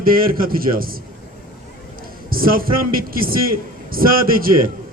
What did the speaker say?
Değer katacağız. Safran bitkisi sadece